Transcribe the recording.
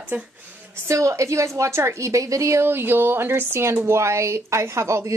So if you guys watch our eBay video, you'll understand why I have all these.